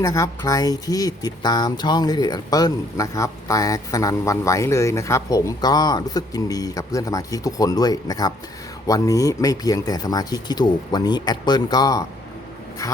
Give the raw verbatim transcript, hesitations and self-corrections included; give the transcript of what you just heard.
นะครับใครที่ติดตามช่องเลเดแอปเปิลนะครับแตกสนันหวันไหวเลยนะครับผมก็รู้สึกยินดีกับเพื่อนสมาชิกทุกคนด้วยนะครับ วันนี้ไม่เพียงแต่สมาชิกที่ถูกวันนี้แอปเปิลก็